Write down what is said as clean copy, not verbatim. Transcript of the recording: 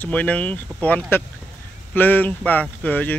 ជាមួយនឹងប្រព័ន្ធទឹកភ្លើងបាទគឺយើង។